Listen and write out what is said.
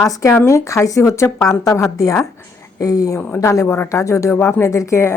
আজকে আমি খাইছি হচ্ছে পান্তা ভাত দিয়া এই ডালে বড়াটা, যদিও বা আপনাদেরকে।